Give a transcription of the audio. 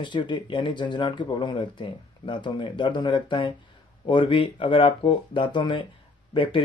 Sensitivity यानी झंझनाहट की problem होने लगती है, दांतों में दर्द होने लगता है। और भी अगर आपको दांतों में बैक्टीरिया।